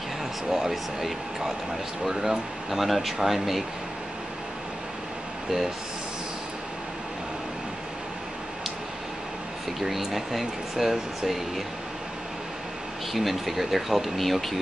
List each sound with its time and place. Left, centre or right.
0.5 s speech: centre
9.8 s speech: centre
13.1 s speech: centre